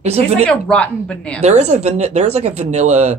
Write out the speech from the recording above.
It tastes like a rotten banana. There is like a vanilla.